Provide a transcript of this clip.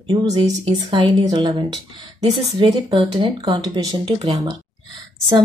Usage is highly relevant. This is very pertinent contribution to grammar. Some